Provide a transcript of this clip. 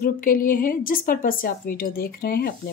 Group के लिए है। जिस पर्पज़ से आप वीडियो देख रहे हैं अपने।